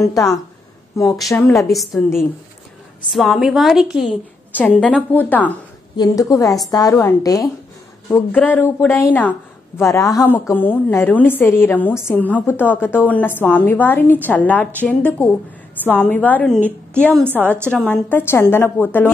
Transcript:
అంతా మోక్షం లభిస్తుంది. స్వామివారికి చందనపూత ఎందుకు వేస్తారు అంటే, ఉగ్రరూపుడైన వరాహముఖము, నరుని శరీరము, సింహపు తోకతో ఉన్న స్వామివారిని చల్లార్చేందుకు స్వామివారు నిత్యం సంవత్సరమంతా చందనపూతలో.